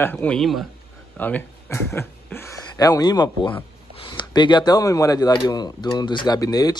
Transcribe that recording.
Um imã, sabe? É um imã, porra. Peguei até uma memória de lá de um dos gabinetes.